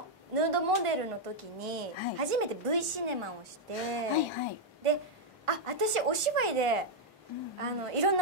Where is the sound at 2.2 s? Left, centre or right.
Right.